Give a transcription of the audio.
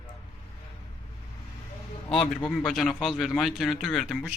A1 bobin bacağına faz verdim. A2'ye nötr verdim. Bu